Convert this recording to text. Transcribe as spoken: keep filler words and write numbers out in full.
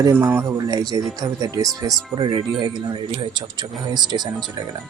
মা আমাকে বললো এক জায়গায় যেতে হবে, তাই ড্রেস ফ্রেস পরে রেডি হয়ে গেলাম। রেডি হয়ে চকচকে হয়ে স্টেশনে চলে গেলাম।